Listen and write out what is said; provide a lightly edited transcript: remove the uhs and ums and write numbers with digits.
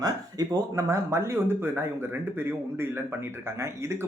இப்போ நம்ம மல்லி வந்து இப்போ இவங்க 2 பேரையும் உண்டு இல்லைன்னு பண்ணிட்டு இருக்காங்க. இதுக்கு.